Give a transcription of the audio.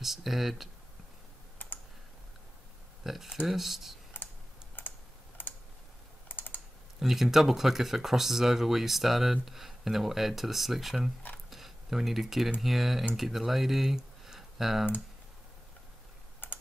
Just add that first. And you can double click if it crosses over where you started, and then we'll add to the selection. Then we need to get in here and get the lady.